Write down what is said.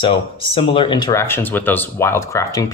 So similar interactions with those wildcrafting